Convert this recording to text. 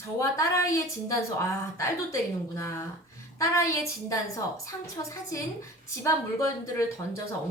저와 딸아이의 진단서, 아, 딸도 때리는구나. 딸아이의 진단서, 상처 사진, 집안 물건들을 던져서.